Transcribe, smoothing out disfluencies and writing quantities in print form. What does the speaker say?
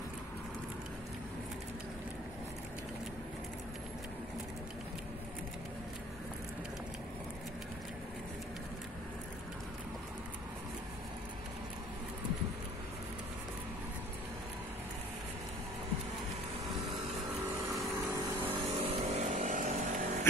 (no speech)